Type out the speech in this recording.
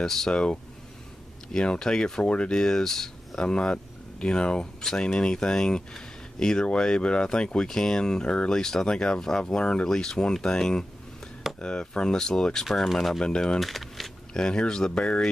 So, you know, take it for what it is. I'm not, you know, saying anything either way, but I think we can, or at least I think I've learned at least one thing from this little experiment I've been doing. And here's the berry.